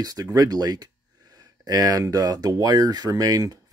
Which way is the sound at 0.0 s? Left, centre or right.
Right.